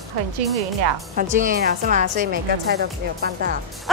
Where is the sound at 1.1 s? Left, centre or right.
Centre.